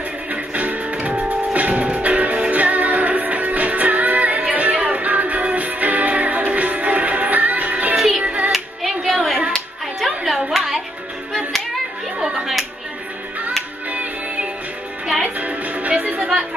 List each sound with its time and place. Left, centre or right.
0.3 s music: right
8.5 s music: centre
9.9 s a sound: centre
13.8 s music: right